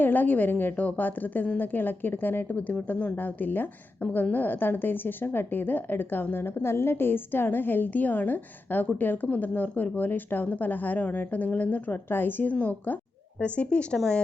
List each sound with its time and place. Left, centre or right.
0.0 s a woman's voice: left